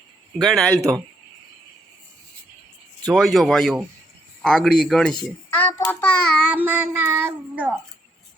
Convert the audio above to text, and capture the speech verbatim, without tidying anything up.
ગણ હાલ તો. જોઈજો ભાઈઓ, આગળી ગણશે. આ પપ્પા, આમાં નાખ દો.